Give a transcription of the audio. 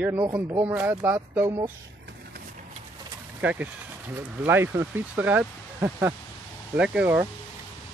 Hier nog een brommer uitlaten, Thomas. Kijk eens, lijf een fiets eruit. Lekker hoor.